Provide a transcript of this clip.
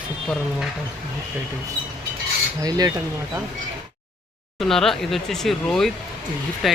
Super అనమాట. Gift items highlight అనమాట. చూస్తున్నారా? ఇది వచ్చేసి రోహిత్ గిఫ్ట్.